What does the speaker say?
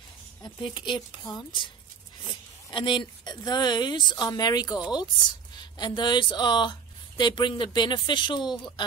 A big eggplant. And then those are marigolds, and those are, they bring the beneficial